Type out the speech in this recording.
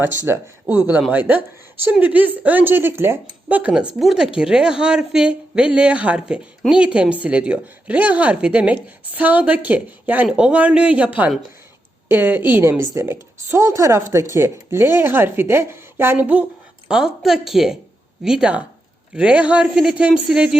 Amaçlı uygulamaydı. Şimdi biz öncelikle bakınız, buradaki R harfi ve L harfi neyi temsil ediyor? R harfi demek sağdaki, yani overlock yapan iğnemiz demek. Sol taraftaki L harfi de, yani bu alttaki vida R harfini temsil ediyor.